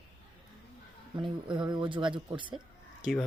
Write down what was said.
মানে ওইভাবে ও যোগাযোগ করছে। কিভাবে?